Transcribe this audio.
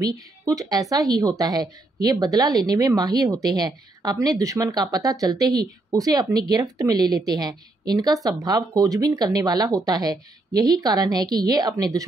भी कुछ ऐसा ही होता है। ये बदला लेने में माहिर होते हैं। अपने दुश्मन का पता चलते ही उसे अपनी गिरफ्त में ले लेते हैं। इनका स्वभाव खोजबीन करने वाला होता है। यही कारण है कि ये अपने दुश्मन।